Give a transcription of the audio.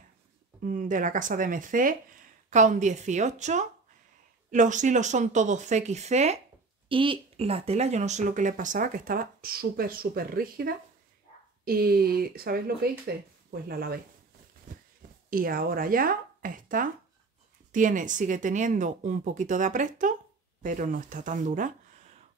De la casa de MC, Count 18. Los hilos son todos CXC y la tela, yo no sé lo que le pasaba, que estaba súper, súper rígida. Y ¿sabéis lo que hice? Pues la lavé. Y ahora ya está. Sigue teniendo un poquito de apresto, pero no está tan dura.